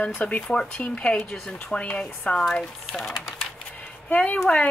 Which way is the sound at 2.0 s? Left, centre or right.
Centre.